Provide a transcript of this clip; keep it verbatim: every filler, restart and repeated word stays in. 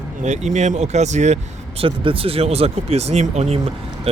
I miałem okazję przed decyzją o zakupie z nim o nim.